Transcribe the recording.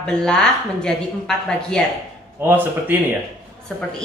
Belah menjadi 4 bagian. Oh, seperti ini ya? Seperti.